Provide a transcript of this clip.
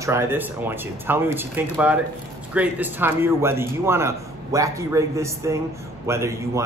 Try this. I want you to tell me what you think about it. It's great this time of year, whether you want to wacky rig this thing, whether you want